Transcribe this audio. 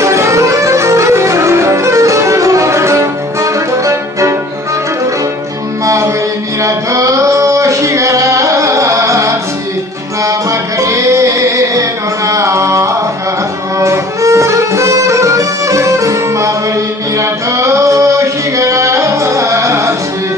Μαύρη μοίρα το έχει γράψει, να μακρύνω να χαθώ. Μαύρη μοίρα το έχει γράψει.